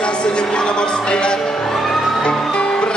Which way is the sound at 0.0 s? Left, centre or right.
Left.